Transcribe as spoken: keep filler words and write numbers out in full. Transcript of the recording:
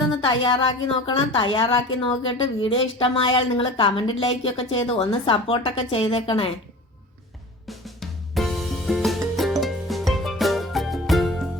ഒന്ന് തയ്യാറാക്കി നോക്കണം. തയ്യാറാക്കി നോക്കിയിട്ട് വീഡിയോ ഇഷ്ടമായാൽ നിങ്ങൾ കമൻറ്റ് ലൈക്കൊക്കെ ചെയ്ത് ഒന്ന് സപ്പോർട്ടൊക്കെ ചെയ്തേക്കണേ.